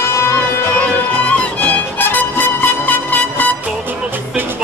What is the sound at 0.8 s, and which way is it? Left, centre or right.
Music, left.